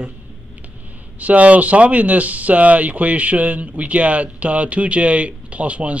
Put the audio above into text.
So solving this equation, we get 2j plus 1